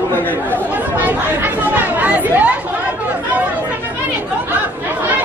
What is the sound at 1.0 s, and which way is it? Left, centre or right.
Chatter, right.